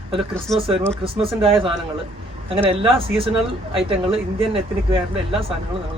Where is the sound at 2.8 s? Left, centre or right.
Centre.